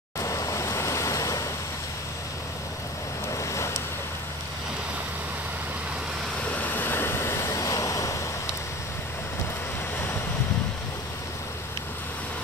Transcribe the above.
(no speech)